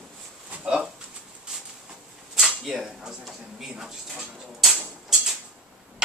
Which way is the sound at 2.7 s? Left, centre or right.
Centre.